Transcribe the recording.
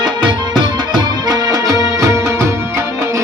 (no speech)